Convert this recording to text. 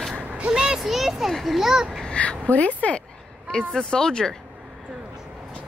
Come here, see something. Look. What is it? It's a soldier.